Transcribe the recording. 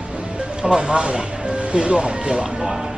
อร่อยมากเลยอ่ะคือตัวหอมเจียวอ่ะ